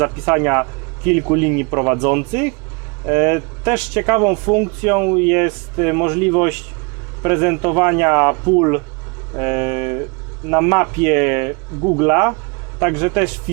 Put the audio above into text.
Zapisania kilku linii prowadzących. Też ciekawą funkcją jest możliwość prezentowania pól na mapie Google'a, także też.